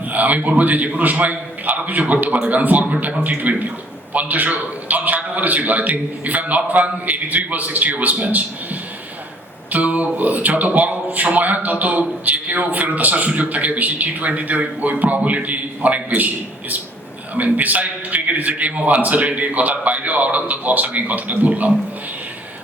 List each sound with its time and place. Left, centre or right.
0.0 s speech: right